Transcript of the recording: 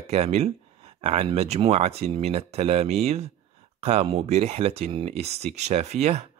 كامل عن مجموعة من التلاميذ قاموا برحلة استكشافية.